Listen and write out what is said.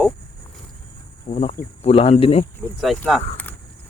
Oh, naku, pulahan din eh. Good size na.